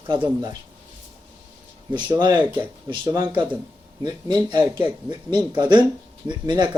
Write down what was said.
Kadınlar. Müslüman erkek, Müslüman kadın, mümin erkek, mümin kadın, mümine.